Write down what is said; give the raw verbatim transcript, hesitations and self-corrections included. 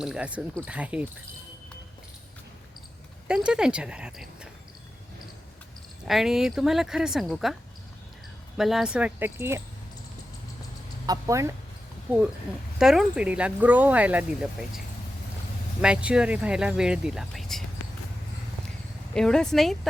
मुलगा असून कुठं आहेत? त्यांच्या त्यांच्या घरात आहेत. आणि तुम्हाला खरं सांगू का, मला असं वाटतं की आपण पु तरुण पिढीला ग्रो व्हायला दिलं पाहिजे, मॅच्युअर व्हायला वेळ दिला पाहिजे. एवढंच नाही तर.